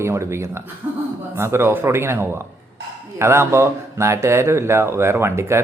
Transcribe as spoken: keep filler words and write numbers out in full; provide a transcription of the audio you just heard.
പഠിപ്പിക്കുന്ന. നമുക്കൊരു ഓഫ് റോഡിങ്ങിന് അങ്ങ് പോവാം. അതാകുമ്പോൾ നാട്ടുകാരും ഇല്ല, വേറെ വണ്ടിക്കാരും.